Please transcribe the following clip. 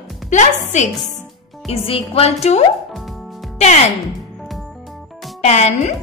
plus 6 is equal to 10. 10.